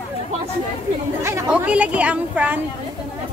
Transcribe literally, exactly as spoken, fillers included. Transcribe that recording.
Okay lagi ang front.